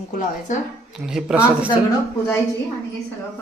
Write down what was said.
कुंकू लावायचं. आणि हे प्रसाद असतं. पाच दगड पुजायची आणि हे सगळं.